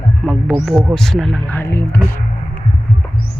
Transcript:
Magbubuhos na ng haligi.